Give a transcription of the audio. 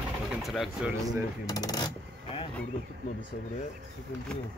Bakın traktör izle. Bakayım bunu. Burada tutmadıysa buraya sıkıntı yok.